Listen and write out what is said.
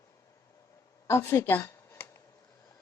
Africa.